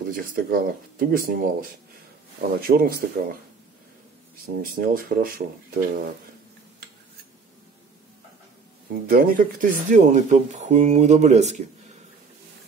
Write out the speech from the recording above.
Вот этих стаканах туго снималось, а на черных стаканах с ними снялось хорошо. Так. Да, они как-то сделаны по хуему да блядски.